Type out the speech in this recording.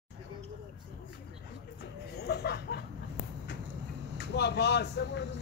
Come on, boss.